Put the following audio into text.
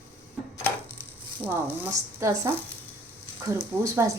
Wow, मस्त असा खरपूस भाजला.